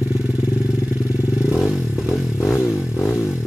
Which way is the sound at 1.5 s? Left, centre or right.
Centre.